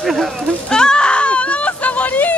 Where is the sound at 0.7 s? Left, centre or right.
Centre; by 2.3 s left.